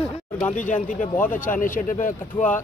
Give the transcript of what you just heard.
गांधी जयंती पे बहुत अच्छा इनिशिएटिव है। कठुआ।